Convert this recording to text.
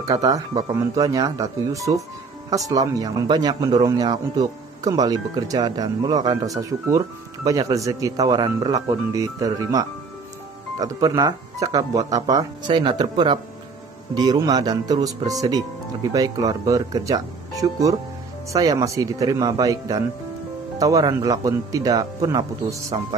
Berkata bapa mentuanya Datu Yusuf Haslam yang banyak mendorongnya untuk kembali bekerja dan meluahkan rasa syukur banyak rezeki tawaran berlakon diterima. Tak pernah cakap buat apa, saya nak terperap di rumah dan terus bersedih. Lebih baik keluar bekerja. Syukur saya masih diterima baik dan tawaran berlakon tidak pernah putus sampai.